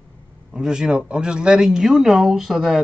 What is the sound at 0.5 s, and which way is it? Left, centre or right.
Speech, centre.